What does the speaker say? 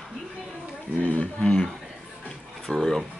For real.